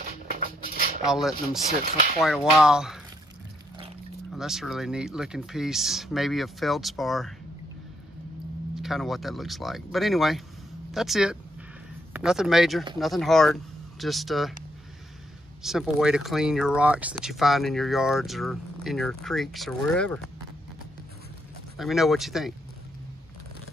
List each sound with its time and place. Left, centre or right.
0.3 s a sound: right
1.0 s speech: centre
4.3 s speech: centre
8.7 s speech: centre
15.6 s speech: centre
21.7 s speech: centre